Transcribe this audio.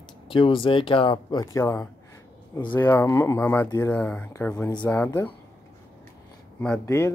Que eu usei aquela usei uma madeira carbonizada. Madeira.